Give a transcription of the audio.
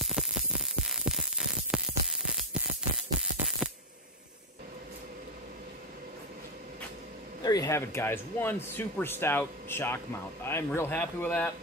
There you have it, guys. One super stout shock mount. I'm real happy with that.